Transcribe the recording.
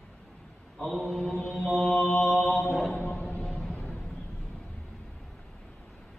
الله أكبر.